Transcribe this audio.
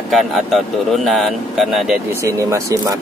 Atau turunan, karena dia di sini masih.